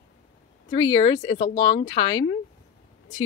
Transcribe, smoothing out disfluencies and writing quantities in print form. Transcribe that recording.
3 years is a long time to